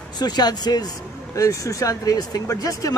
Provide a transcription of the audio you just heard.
Sushant says, Sushant Ray's thing, but just imagine.